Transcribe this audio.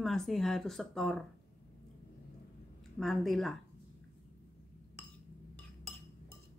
Masih harus setor mantila.